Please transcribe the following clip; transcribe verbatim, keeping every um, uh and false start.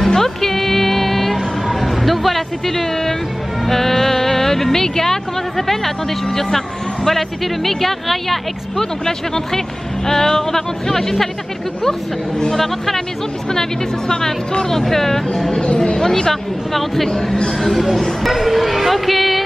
Ok. Donc voilà, c'était le, euh, le méga, comment ça s'appelle? Attendez, je vais vous dire ça. Voilà, c'était le méga Raya Expo. Donc là, je vais rentrer, euh, on va rentrer, on va juste aller faire quelques courses. On va rentrer à la maison puisqu'on est invité ce soir à un tour. Donc euh, on y va, on va rentrer. Ok.